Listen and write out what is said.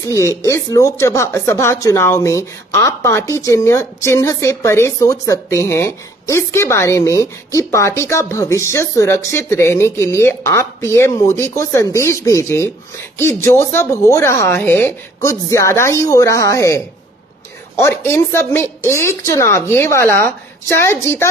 इसलिए इस लोकसभा चुनाव में आप पार्टी चिन्ह से परे सोच सकते हैं इसके बारे में कि पार्टी का भविष्य सुरक्षित रहने के लिए आप पीएम मोदी को संदेश भेजें कि जो सब हो रहा है कुछ ज्यादा ही हो रहा है और इन सब में एक चुनाव ये वाला शायद जीता।